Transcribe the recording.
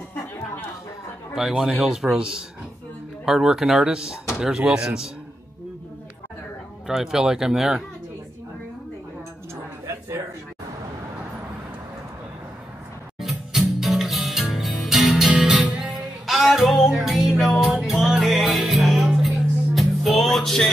By one of Hillsboro's hardworking artists. There's Wilson's. I feel like I'm there. I don't need no money for change.